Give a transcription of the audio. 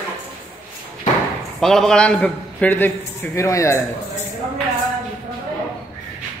पकड़ पकड़ फिर वहीं जा रहे हैं।